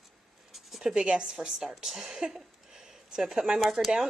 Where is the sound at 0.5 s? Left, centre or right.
Centre.